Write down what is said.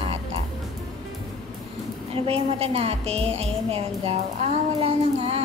Ata. Ano ba yung mata natin? Ayun, meron daw. Ah, wala na nga.